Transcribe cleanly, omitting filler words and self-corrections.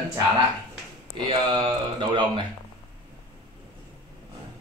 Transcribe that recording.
Trả lại cái đầu đồng này.